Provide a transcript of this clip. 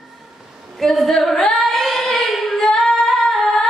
'Cause the writing.